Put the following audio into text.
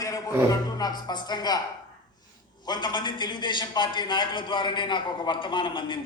జరగబోతున్నట్టు నాకు స్పష్టంగా కొంతమంది తెలుగుదేశం పార్టీ నాయకుల ద్వారానే నాకు ఒక వర్తమానం అందింది.